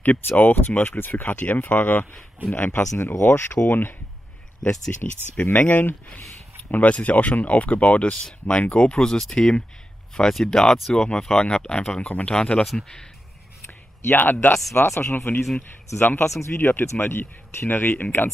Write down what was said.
Gibt es auch zum Beispiel jetzt für KTM-Fahrer in einem passenden Orangeton. Lässt sich nichts bemängeln. Und weil es jetzt ja auch schon aufgebaut ist, mein GoPro-System. Falls ihr dazu auch mal Fragen habt, einfach einen Kommentar hinterlassen. Ja, das war's auch schon von diesem Zusammenfassungsvideo. Ihr habt jetzt mal die Ténéré im ganz